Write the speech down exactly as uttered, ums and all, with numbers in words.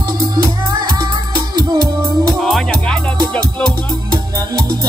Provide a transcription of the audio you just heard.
Nhớ anh buồn. Ờ, nhà gái lên thì giật luôn á.